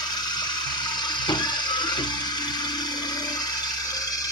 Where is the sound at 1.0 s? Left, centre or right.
Left.